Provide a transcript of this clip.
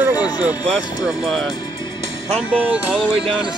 It was a bus from Humboldt all the way down to